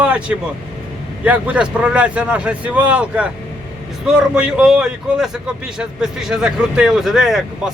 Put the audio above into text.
Бачимо, як буде справлятися наша сівалка. З нормою, о, і колесико більше, швидше закрутилося, де як.